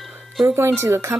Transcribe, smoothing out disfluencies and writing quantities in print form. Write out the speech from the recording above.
We're going to